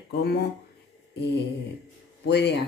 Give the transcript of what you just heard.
Cómo puede